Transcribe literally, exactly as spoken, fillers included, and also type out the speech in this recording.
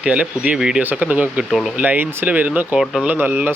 പുതിയ വീഡിയോസൊക്കെ നിങ്ങൾക്ക് കിട്ടുള്ളൂ. ലൈൻസിൽ വരുന്ന കോട്ടണിൽ നല്ല.